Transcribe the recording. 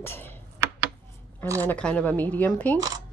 And then a kind of a medium pink.